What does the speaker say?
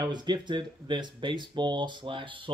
I was gifted this baseball slash